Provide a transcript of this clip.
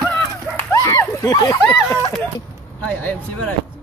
Hi, I am Sivaraj.